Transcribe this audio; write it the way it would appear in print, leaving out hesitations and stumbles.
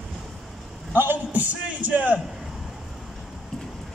A On przyjdzie.